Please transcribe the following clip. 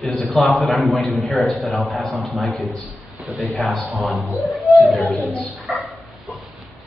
It is a clock that I'm going to inherit, that I'll pass on to my kids, that they pass on to their kids.